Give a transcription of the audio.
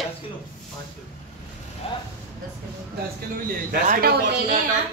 10 kilo, 5 kilo. 10 kilo. 10 kilo ही ले। 10 kilo. आटा ले लें।